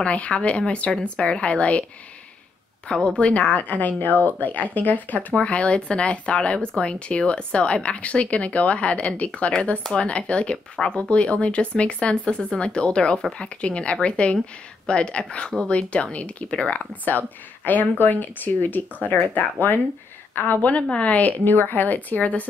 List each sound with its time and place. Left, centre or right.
0.0 s speech: left
3.2 s speech: left
5.4 s speech: left
20.9 s speech: left